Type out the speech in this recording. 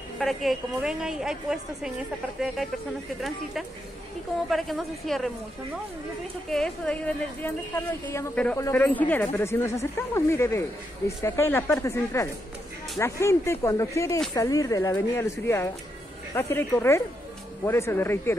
Para que, como ven, hay puestos en esta parte de acá, hay personas que transitan, y como para que no se cierre mucho, ¿no? Yo pienso que eso de ahí deberían dejarlo y que ya no coloquen. Pero ingeniera, pero si nos acercamos, mire, ve, acá en la parte central, la gente cuando quiere salir de la avenida Luzuriaga va a querer correr, por eso le reitero.